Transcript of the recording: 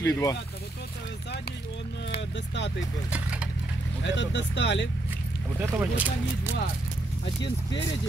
Два. Ребята, вот тот задний, он достатый был. Этот достали. Вот этого нет. Вот они два. Один спереди.